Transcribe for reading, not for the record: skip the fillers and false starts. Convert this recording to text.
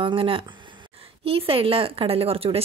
അങ്ങനെ ഈ സൈഡിലെ കടൽ കുറച്ചുകൂടെ.